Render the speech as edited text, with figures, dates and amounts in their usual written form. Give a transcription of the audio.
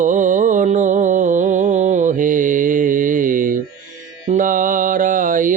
হে। Narayan.